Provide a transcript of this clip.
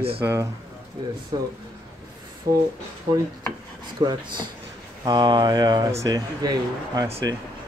Yeah, so 4 point scratch. Ah, yeah, I see. Gain. I see.